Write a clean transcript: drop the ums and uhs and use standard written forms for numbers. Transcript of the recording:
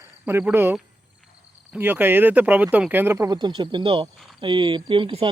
మరి ఇప్పుడు ఈ యొక్క ఏదైతే ప్రభుత్వం, కేంద్ర ప్రభుత్వం చెప్పిందో ఈ పిఎం కిసాన్.